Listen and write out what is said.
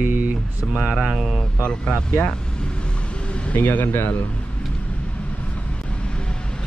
Semarang Tol Krapyak hingga Kendal.